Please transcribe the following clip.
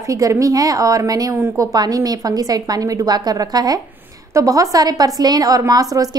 काफ़ी गर्मी है और मैंने उनको पानी में, फंगीसाइड पानी में डुबा कर रखा है। तो बहुत सारे पर्सलेन और मॉस रोज़ के।